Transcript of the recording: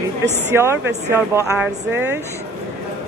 بسیار بسیار با ارزش.